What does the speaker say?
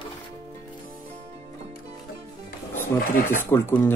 Смотрите, сколько у меня.